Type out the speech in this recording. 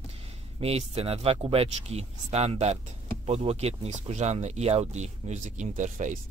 Miejsce na dwa kubeczki, standard, podłokietnik skórzany i Audi Music Interface.